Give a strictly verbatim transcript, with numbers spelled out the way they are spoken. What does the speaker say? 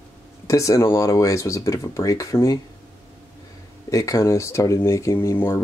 This, in a lot of ways, was a bit of a break for me. It kind of started making me more